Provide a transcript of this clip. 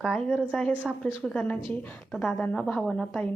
काय गरज आहे सापरिस्की करण्याची? तर दादांना, भावांना, ताईंना.